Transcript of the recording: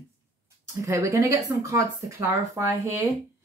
Okay, we're going to get some cards to clarify here.